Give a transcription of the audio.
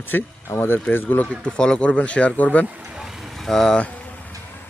আমাদের পেজগুলোকে একটু ফলো করবেন, শেয়ার করবেন।